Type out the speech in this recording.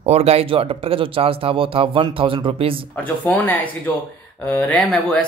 और गाइस जो अडप्टर का जो चार्ज था वो था 1000 रुपीज़। और जो फ़ोन है इसकी जो रैम है वो है।